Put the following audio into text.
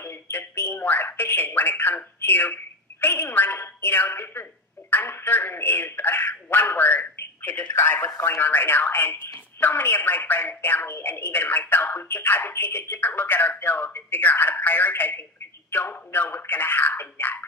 Is just being more efficient when it comes to saving money. You know, this is uncertain is one word to describe what's going on right now. And so many of my friends, family, and even myself, we've just had to take a different look at our bills and figure out how to prioritize things because you don't know what's going to happen next.